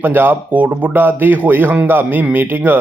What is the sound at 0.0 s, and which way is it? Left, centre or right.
Speech, right.